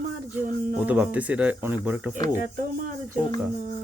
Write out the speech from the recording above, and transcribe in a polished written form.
ও তো ভাবতেছে এটা অনেক বড় একটা এটা তোমার জন্য।